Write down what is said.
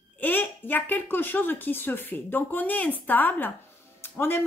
Et il y a quelque chose qui se fait. Donc, on est instable. On aime.